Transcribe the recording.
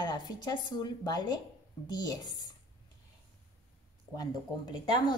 Cada ficha azul vale 10. Cuando completamos